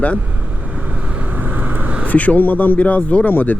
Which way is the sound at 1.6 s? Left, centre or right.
Right.